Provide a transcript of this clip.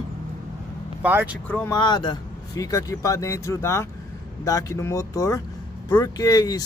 Parte cromada fica aqui para dentro daqui do motor. Por que isso?